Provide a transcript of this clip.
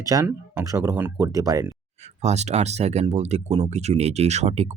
চান অংশগ্রহণ করতে পারেন। ফার্স্ট আর সেকেন্ড বলতে কোনো কিছু নেই, যেই সঠিক।